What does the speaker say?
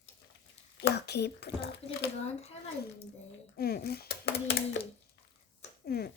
야, 개 이쁘다. 아, 그리고 너한테 할 말 있는데. 응. 우리 응.